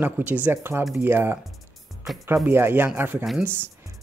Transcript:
Na kuchezea klabu ya Young Africans.